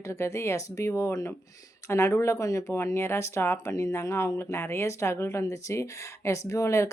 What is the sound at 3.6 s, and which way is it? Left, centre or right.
Speech, left.